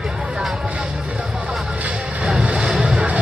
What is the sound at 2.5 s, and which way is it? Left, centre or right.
Music, centre.